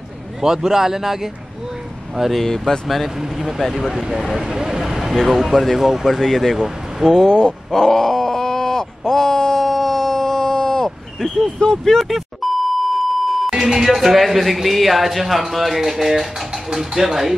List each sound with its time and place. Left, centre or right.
0.4 s speech: centre
2.3 s speech: centre
3.2 s speech: centre
7.2 s speech: left
7.7 s groan: centre
11.4 s speech: left
11.8 s speech: centre
12.4 s beep: centre
13.5 s music: centre
13.8 s speech: centre